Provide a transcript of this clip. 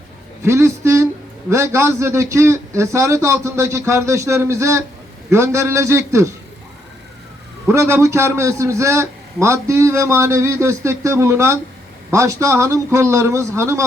Filistin ve Gazze'deki esaret altındaki kardeşlerimize gönderilecektir. Burada bu kermesimize maddi ve manevi destekte bulunan başta hanım kollarımız, hanım